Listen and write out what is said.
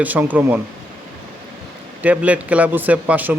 সংক্রমণ। ট্যাবলেট ক্লাবুসেপ 500।